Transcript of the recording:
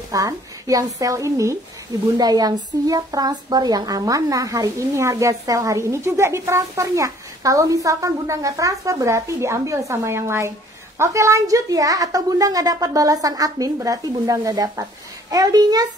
Yang sel ini, Ibunda yang siap transfer, yang amanah, hari ini harga sel hari ini juga ditransfernya. Kalau misalkan Bunda nggak transfer berarti diambil sama yang lain. Oke lanjut ya, atau Bunda nggak dapat balasan admin berarti Bunda nggak dapat. LD-nya.